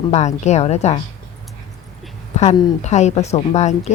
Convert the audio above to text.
บางแก้วนะจ้ะ พันธุ์ไทยผสมบางแก